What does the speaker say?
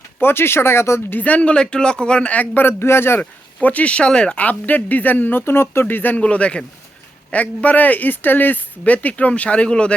2500 টাকা। তো ডিজাইনগুলো একটু লক্ষ্য করেন, একবারে 2025 সালের আপডেট ডিজাইন, নতুনত্ব ডিজাইনগুলো দেখেন, একবারে স্টাইলিশ ব্যতিক্রম শাড়িগুলো।